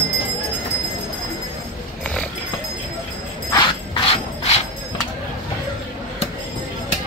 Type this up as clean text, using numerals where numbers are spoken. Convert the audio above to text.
(no speech)